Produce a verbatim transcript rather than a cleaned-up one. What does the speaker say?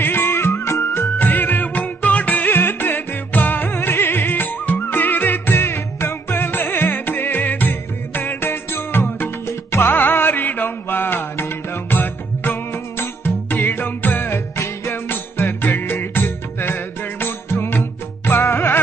திருவும் கொடுத்தது பாரி திருச்சிற்றம்பலத்தே திருநடஜோதி. பாரிடம் வானிடம் மற்றும் இடம் பற்றிய முத்தர்கள் சித்தர்கள் முற்றும்.